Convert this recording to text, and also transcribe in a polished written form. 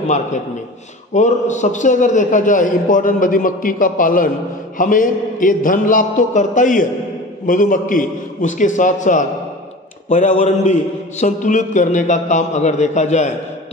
Market में। और सबसे अगर देखा जाए इम्पोर्टेंट मधुमक्खी का पालन हमें ये धन लाभ तो करता ही है मधुमक्खी, उसके साथ साथ पर्यावरण भी संतुलित करने का काम अगर देखा जाए।